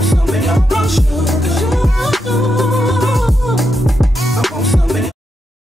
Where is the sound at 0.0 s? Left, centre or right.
Centre.